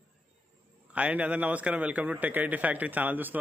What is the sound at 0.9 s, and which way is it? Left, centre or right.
A man's voice, right.